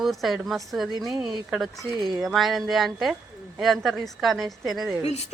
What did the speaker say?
ఊరు సైడ్ మస్తుగా తిని ఇక్కడ వచ్చి మా ఆయనంది అంటే ఇదంతా రిస్క్ అనేసి తినేది.